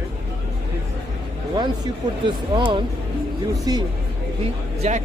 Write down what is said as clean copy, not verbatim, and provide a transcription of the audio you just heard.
Once you put this on, you see the jacket.